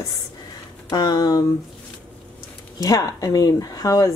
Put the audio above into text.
Yeah, I mean, how is